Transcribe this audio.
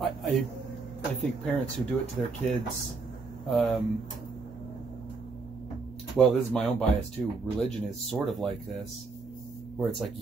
I think parents who do it to their kids, well, this is my own bias too. Religion is sort of like this, where it's like